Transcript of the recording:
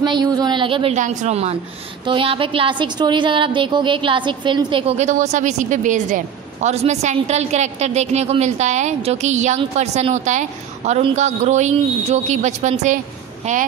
में यूज़ होने लगे बिल्डंग्सरोमान। तो यहाँ पे क्लासिक स्टोरीज अगर आप देखोगे, क्लासिक फिल्म्स देखोगे तो वो सब इसी पे बेस्ड है। और उसमें सेंट्रल कैरेक्टर देखने को मिलता है जो कि यंग पर्सन होता है और उनका ग्रोइंग जो कि बचपन से है।